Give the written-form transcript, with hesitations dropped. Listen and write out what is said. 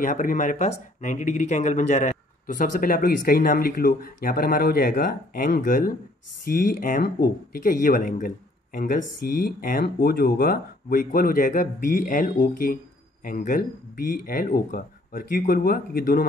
यहाँ पर भी हमारे पास 90 डिग्री का एंगल बन जा रहा है। तो सबसे पहले आप लोग इसका ही नाम लिख लो। यहाँ पर हमारा हो जाएगा एंगल CMO, ठीक है, ये वाला angle, angle CMO जो होगा वो इक्वल हो जाएगा BLO के, एंगल BLO का। और क्यों इक्वल हुआ? क्योंकि दोनों